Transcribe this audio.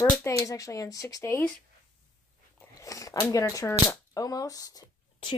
Birthday is actually in 6 days. I'm gonna turn almost 2.